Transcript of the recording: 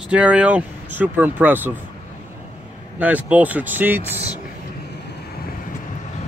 Stereo, super impressive. Nice bolstered seats.